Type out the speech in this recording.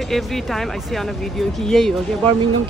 Every time I see on a video कि यही हो कि बर्मिङम।